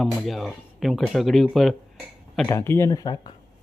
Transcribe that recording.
મજા આવે, કેમ કે સગડી ઉપર આ ઢાંકી જાય ને શાક.